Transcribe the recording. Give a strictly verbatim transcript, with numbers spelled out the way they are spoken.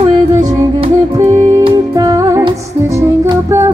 With a jingle beat, that's the jingle bell.